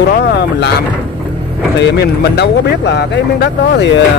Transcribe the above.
Đó mình làm thì mình đâu có biết là cái miếng đất đó thì.